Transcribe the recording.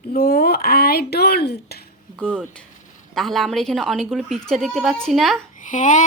No, I don't. Good. তাহলে আমরা এখানে অনেকগুলো পিকচার দেখতে পাচ্ছি না? হ্যাঁ।